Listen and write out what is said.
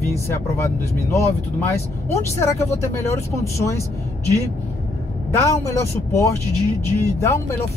Vir ser aprovado em 2009 e tudo mais. Onde será que eu vou ter melhores condições de dar um melhor suporte, de dar um melhor